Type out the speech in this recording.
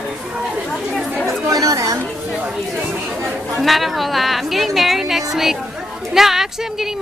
What's going on, Em? Not a whole lot. I'm getting married next week. No, actually, I'm getting